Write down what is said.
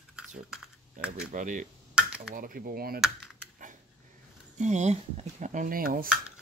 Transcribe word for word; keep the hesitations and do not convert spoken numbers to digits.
That's what everybody, a lot of people wanted. Eh, I got no nails.